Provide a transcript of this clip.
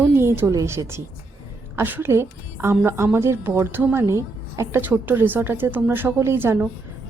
নিয়ে চলে এসেছি। আসলে আমরা আমাদের বর্ধমানে একটা ছোট্ট রিসর্ট আছে, তোমরা সকলেই জানো।